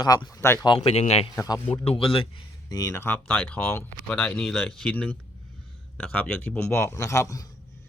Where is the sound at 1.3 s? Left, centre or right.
Left.